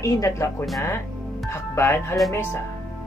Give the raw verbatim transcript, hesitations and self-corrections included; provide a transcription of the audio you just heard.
Inatla ko na, hakban halamesa.